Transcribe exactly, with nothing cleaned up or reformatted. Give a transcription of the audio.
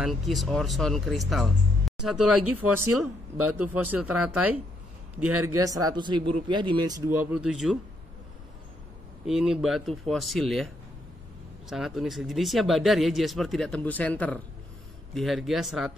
Sunkist Orson Kristal. Satu lagi fosil, batu fosil teratai di harga seratus ribu rupiah, dimensi dua puluh tujuh. Ini batu fosil ya, sangat unik. Jenisnya badar ya, jasper tidak tembus senter, di harga seratus.